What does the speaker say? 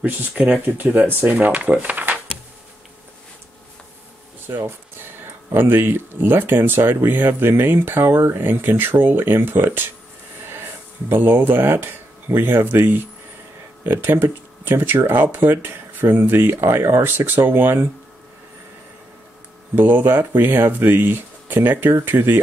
which is connected to that same output. So on the left hand side we have the main power and control input. Below that we have the temperature output from the IR601. Below that we have the connector to the